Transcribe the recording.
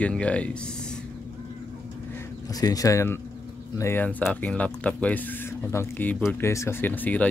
Yan guys. Pasensya na yan sa aking laptop guys. Walang keyboard guys kasi nasira.